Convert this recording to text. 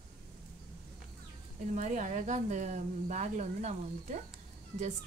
இந்த மாதிரி அழகாக அந்த பேக்கில் வந்து நம்ம வந்துட்டு ஜஸ்ட்.